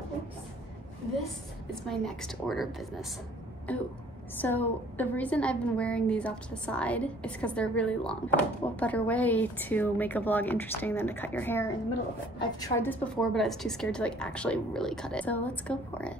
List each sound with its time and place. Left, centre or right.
1.9 s a woman's voice: centre